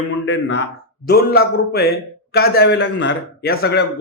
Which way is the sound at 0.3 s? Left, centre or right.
Left.